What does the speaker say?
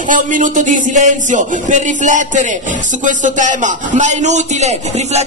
È un minuto di silenzio per riflettere su questo tema, ma è inutile riflettere.